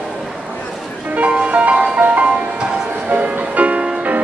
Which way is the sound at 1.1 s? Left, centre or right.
Right.